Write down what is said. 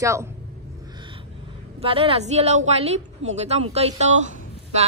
Chậu. Và đây là Yellow White Leaf, một cái dòng cây tơ. Và